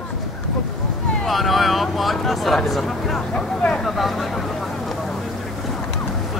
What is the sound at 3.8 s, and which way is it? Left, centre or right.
Speech, centre.